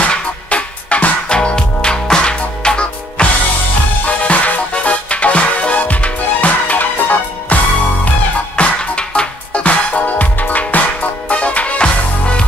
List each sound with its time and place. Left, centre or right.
0.0 s music: centre
4.2 s music: left
8.5 s music: centre